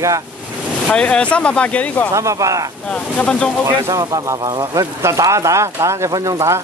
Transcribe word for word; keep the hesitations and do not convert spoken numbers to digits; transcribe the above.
㗎？係誒三百八嘅呢個。三百八啊！啊，一分鐘 OK。三百八麻煩喎，喂，打打打打一分鐘打。